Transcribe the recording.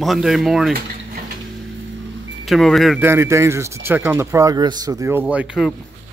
Monday morning. Came over here to Danny Danger's to check on the progress of the old white coupe.